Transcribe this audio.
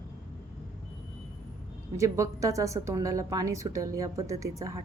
म्हणजे बघताच असं तोंडाला पाणी सुटेल या पद्धतीचा हा.